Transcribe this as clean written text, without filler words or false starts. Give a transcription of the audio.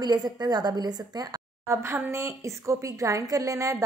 भी ले सकते हैं, ज़्यादा भी ले सकते हैं। अब हमने इसको भी ग्राइंड कर लेना है।